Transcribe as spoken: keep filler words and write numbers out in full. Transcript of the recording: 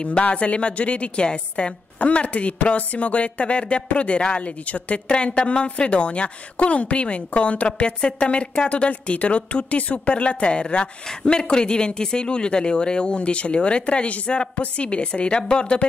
In base alle maggiori richieste. A martedì prossimo Goletta Verde approderà alle diciotto e trenta a Manfredonia con un primo incontro a Piazzetta Mercato dal titolo Tutti su per la Terra. Mercoledì ventisei luglio dalle ore undici alle ore tredici sarà possibile salire a bordo per